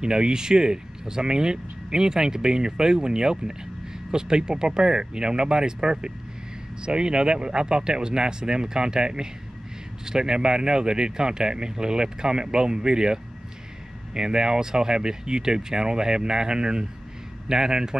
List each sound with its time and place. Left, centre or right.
0.0 s speech: right